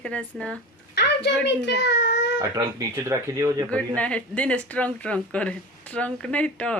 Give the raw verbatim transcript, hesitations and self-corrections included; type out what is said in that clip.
કૃષ્ણ. આવજો મિત્રો. આ ટ્રંક નીચે જ રાખી દેવો છે. Good night. Dinesh trunk trunk કરે, ટ્રંક નહીં, ટક.